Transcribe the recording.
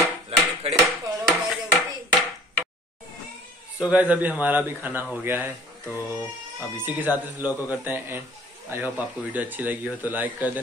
खड़े। So guys अभी हमारा भी खाना हो गया है, तो अब इसी के साथ इस व्लॉग को करते हैं and. I hope आपको वीडियो अच्छी लगी हो तो लाइक कर देना।